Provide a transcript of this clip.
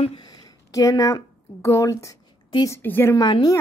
Και ένα gold της Γερμανίας.